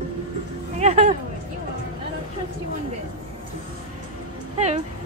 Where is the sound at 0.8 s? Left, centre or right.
Right.